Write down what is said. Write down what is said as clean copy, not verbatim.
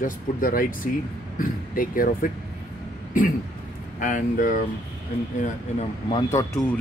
Just put the right seed, take care of it, and in a month or two